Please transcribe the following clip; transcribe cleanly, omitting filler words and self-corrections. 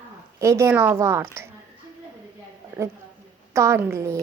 Eden Hazard, Gangli.